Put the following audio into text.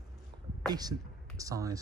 Decent size.